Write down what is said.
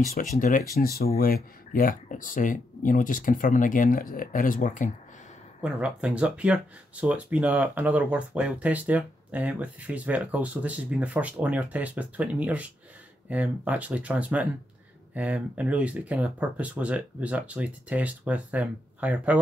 Switching directions, so yeah, it's you know, just confirming again that it is working. I'm going to wrap things up here. So it's been another worthwhile test there with the phase vertical. So this has been the first on-air test with 20 meters actually transmitting, and really the kind of purpose was it was actually to test with higher power.